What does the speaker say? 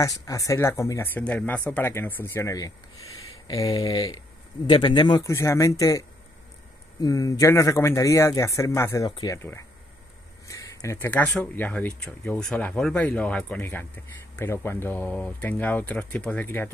Hacer la combinación del mazo para que no funcione bien. Dependemos exclusivamente, yo no recomendaría de hacer más de dos criaturas. En este caso, ya os he dicho, yo uso las volvas y los halcones gigantes, pero cuando tenga otros tipos de criaturas.